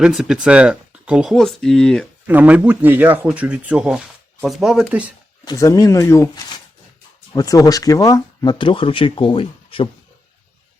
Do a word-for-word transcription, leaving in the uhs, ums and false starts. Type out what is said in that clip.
Принципі, це колхоз, і на майбутнє я хочу від цього позбавитись заміною оцього шківа на трьохручейковий, щоб.